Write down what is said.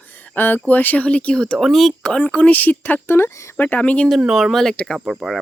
কুয়াশা হলে কি হতো, অনেক কনকনে শীত থাকতো না, বাট আমি কিন্তু নর্মাল একটা কাপড় পরা।